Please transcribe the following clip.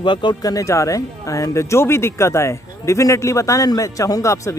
Workout करने जा रहे हैं एंड जो भी दिक्कत आए डेफिनेटली बताना। मैं चाहूँगा आप सभी।